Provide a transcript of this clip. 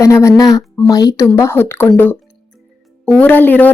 ತನವನ್ನ ಮೈ ತುಂಬ ಹೊತ್ಕೊಂಡು ಊರಲ್ಲಿರೋ.